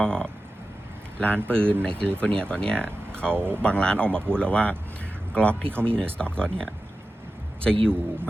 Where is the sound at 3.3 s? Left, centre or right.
Right.